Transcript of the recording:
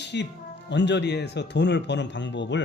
10 언저리에서 돈을 버는 방법을.